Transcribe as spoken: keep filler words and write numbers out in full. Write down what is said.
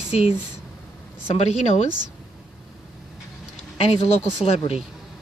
Sees somebody he knows, and he's a local celebrity.